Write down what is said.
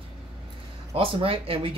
Awesome, right? And we